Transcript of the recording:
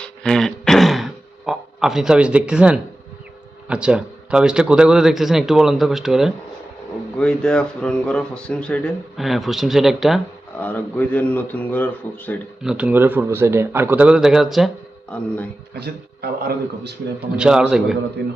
হ্যাঁ, আপনি তাবিজ দেখতেছেন? আচ্ছা, তাবিজটা কোথায় কোথায় দেখতেছেন একটু বলেন তো কষ্ট করে। গইদা ফুরন ঘরের পশ্চিম সাইডে। হ্যাঁ, পশ্চিম সাইডে একটা। আর গইদা নতুন ঘরের পূব সাইডে। নতুন করে পূর্ব সাইডে। আর কোথায় কোথায় দেখা যাচ্ছে? আর নাই। আচ্ছা, আরো দেখো, বিসমিল্লাহ। ইনশাআল্লাহ আরো দেখবে।